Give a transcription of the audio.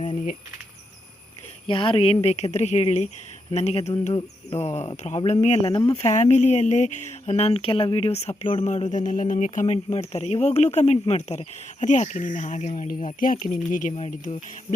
ನನಗೆ. ಯಾರು ಏನು ಬೇಕಾದರೆ ಹೇಳಲಿ, ನನಗದೊಂದು ಪ್ರಾಬ್ಲಮ್ಮೇ ಅಲ್ಲ. ನಮ್ಮ ಫ್ಯಾಮಿಲಿಯಲ್ಲೇ ನಾನು ಕೆಲವು ವೀಡಿಯೋಸ್ ಅಪ್ಲೋಡ್ ಮಾಡೋದನ್ನೆಲ್ಲ ನನಗೆ ಕಮೆಂಟ್ ಮಾಡ್ತಾರೆ, ಇವಾಗಲೂ ಕಮೆಂಟ್ ಮಾಡ್ತಾರೆ, ಅದ್ಯಾಕೆ ನೀನು ಹಾಗೆ ಮಾಡಿದ್ದು, ಅದ್ಯಾಕೆ ನೀನು ಹೀಗೆ ಮಾಡಿದ್ದು.